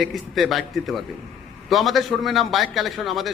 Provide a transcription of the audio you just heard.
কিস্তিতে বাইক নিতে পারবেন। তো আমাদের শোরুমের নাম বাইক কালেকশন। আমাদের।